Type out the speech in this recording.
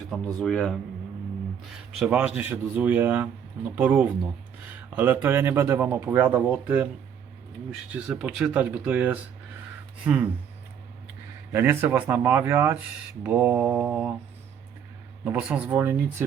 Tam dozuje. Przeważnie się dozuje no porówno. Ale to ja nie będę wam opowiadał o tym. Musicie sobie poczytać, bo to jest. Ja nie chcę was namawiać, bo są zwolennicy.